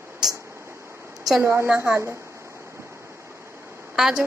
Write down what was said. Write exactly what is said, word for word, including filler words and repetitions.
चलो आओ नहा लो, आ जाओ।